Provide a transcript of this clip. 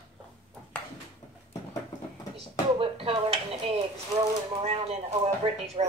Use Cool Whip color and the eggs, rolling them around in, oh well, Brittany's rolling.